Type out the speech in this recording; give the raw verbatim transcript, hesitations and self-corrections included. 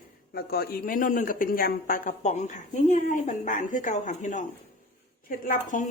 แล้วก็อีกเมนูหนึ่งก็เป็นยำปลากระป๋องค่ะง่ายๆบานๆคือเก่าค่ะพี่น้อง เคล็ดลับของ